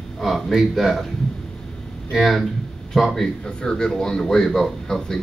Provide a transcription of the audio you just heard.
Made that and taught me a fair bit along the way about how things